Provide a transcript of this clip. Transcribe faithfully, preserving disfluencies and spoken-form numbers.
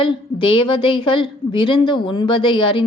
தேவதைகள் விருந்து உண்பதை அறிந்த.